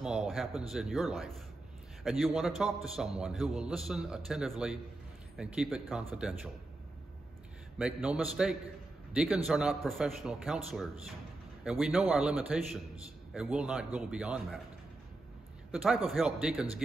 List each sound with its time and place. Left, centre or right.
0.0 s a man's voice: centre
7.8 s a man's voice: centre
15.7 s a man's voice: centre